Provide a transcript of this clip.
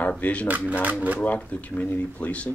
Our vision of uniting Little Rock through community policing.